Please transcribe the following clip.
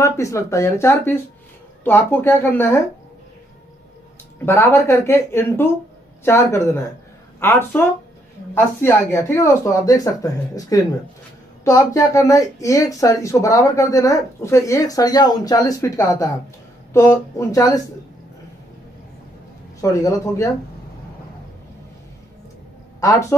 Piece लगता है, यानी 4 पीस। तो आपको क्या करना है, बराबर करके इंटू 4 कर देना है, 880 आ गया। ठीक है दोस्तों, आप देख सकते हैं स्क्रीन में। तो आप क्या करना है, एक सर इसको बराबर कर देना है, उसे एक सरिया 39 फीट का आता है, तो 39, सॉरी गलत हो गया, 800।